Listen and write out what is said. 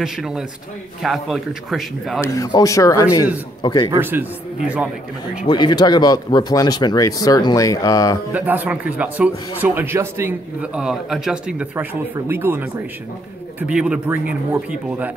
Traditionalist Catholic or Christian values. Oh, sure. I mean, okay. Versus the Islamic immigration. Well, if you're talking about replenishment rates, certainly. That's what I'm curious about. So adjusting the threshold for legal immigration to be able to bring in more people that